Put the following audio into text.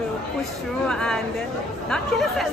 Push through and not kill yourself.